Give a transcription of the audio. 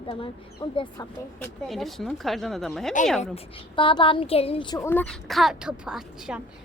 Adamı. Onu da hesap ederim. Elif Su'nun kardan adamı, he mi yavrum? Babam gelince ona kar topu atacağım.